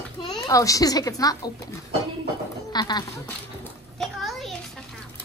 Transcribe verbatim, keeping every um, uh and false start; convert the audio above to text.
Oh, she's like, it's not open. Take all of your stuff out.